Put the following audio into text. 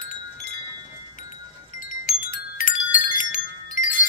(no speech)